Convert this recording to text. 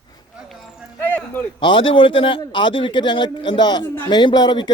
ആദ്യ ബോളിൽ തന്നെ ആദ്യ വിക്കറ്റ് ഞങ്ങൾ എന്താ മെയിൻ പ്ലെയറെ വിക്കറ്റ്.